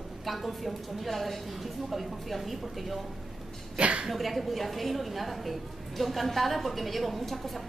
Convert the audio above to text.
Que han confiado mucho en mí, yo le agradezco muchísimo que habéis confiado en mí, porque yo no creía que pudiera hacerlo y nada, que yo encantada porque me llevo muchas cosas.